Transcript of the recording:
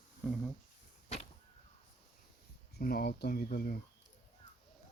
Shuni oltin vidalion.